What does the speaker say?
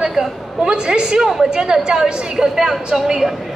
那个，我们只是希望我们今天的教育是一个非常中立的。